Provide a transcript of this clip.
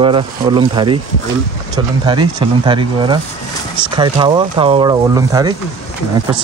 गएर ओर्लुङथारी, छोलुङथारी, छोलुङथारी गएर sky tower, टावरबाट ओर्लुङथारी।